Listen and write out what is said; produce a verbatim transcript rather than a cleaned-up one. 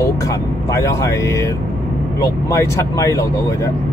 好近，大約係六米七米路到嘅啫。